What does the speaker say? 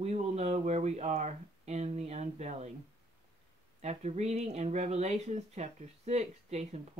We will know where we are in the unveiling. After reading in Revelations chapter 6, Jason.